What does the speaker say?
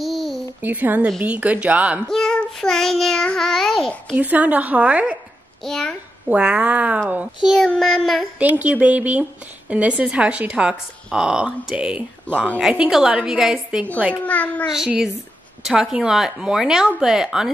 You found the bee. Good job. You found a heart. You found a heart? Yeah. Wow. Here, Mama. Thank you, baby. And this is how she talks all day long. I think a lot of you guys think like she's talking a lot more now, but honestly,